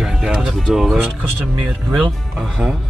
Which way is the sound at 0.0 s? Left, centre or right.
Centre.